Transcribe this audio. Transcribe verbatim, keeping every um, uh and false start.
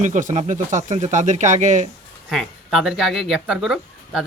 করছেন, আপনি তো চাচ্ছেন যে তাদেরকে আগে হ্যাঁ, তাদেরকে আগে গ্রেফতার করুক। তাদের।